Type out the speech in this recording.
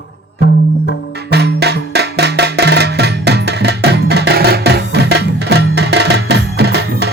(no speech)